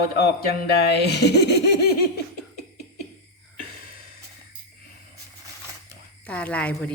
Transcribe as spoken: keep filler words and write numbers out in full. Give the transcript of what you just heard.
ออกจังใด ตาลายพอดี